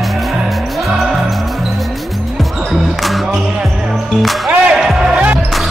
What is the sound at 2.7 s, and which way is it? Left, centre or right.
Music, centre.